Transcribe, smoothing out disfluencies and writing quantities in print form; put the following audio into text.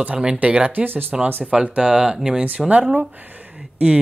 Totalmente gratis, esto no hace falta ni mencionarlo. Y